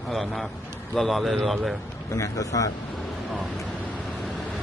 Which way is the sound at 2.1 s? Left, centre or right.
Left.